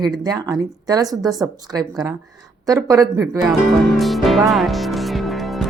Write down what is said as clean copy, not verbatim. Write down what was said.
भेट द्या आणि त्यालासुद्धा सबस्क्राईब करा. तर परत भेटूया आपण. बाय.